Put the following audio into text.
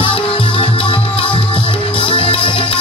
Rama Rama, Hare Hare.